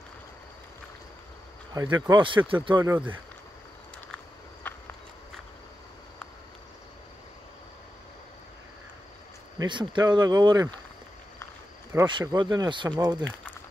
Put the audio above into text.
Ajde kosite to, ljudi. Nisam hteo da govorim. Prošle godine sam ovde.